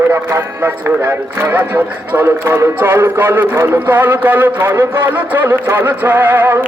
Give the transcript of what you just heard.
পাতলা ছোড়ার ছড়া চল চলো চলো চল call call call call call call চলো চলো চল।